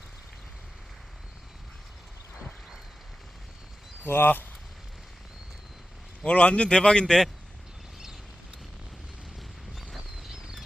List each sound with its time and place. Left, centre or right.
4.0 s speech: left
6.2 s speech: centre
9.9 s a sound: centre